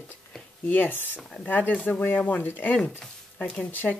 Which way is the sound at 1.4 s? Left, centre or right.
Left.